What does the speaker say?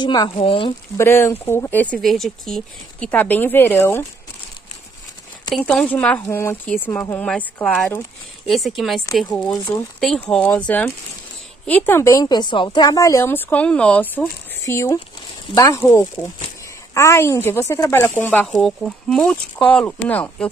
De marrom, branco, esse verde aqui, que tá bem verão. Tem tom de marrom aqui, esse marrom mais claro. Esse aqui mais terroso, tem rosa. E também, pessoal, trabalhamos com o nosso fio barroco. Ah, Índia, você trabalha com barroco multicolo? Não, eu